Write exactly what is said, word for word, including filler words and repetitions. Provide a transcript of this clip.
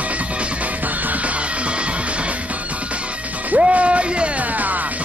Oh yeah!